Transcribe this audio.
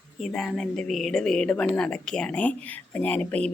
ഇതാണ് എന്റെ വീട്. വീട് പണി നടക്കുകയാണേ. അപ്പോൾ ഞാനിപ്പോൾ ഈ